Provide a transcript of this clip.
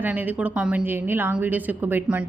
అనేది కూడా కామెంట్ చేయండి. లాంగ్ వీడియోస్ ఎక్కువ పెట్టమంటారా?